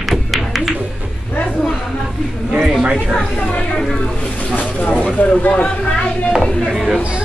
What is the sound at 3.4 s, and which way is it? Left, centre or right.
A woman's voice, left.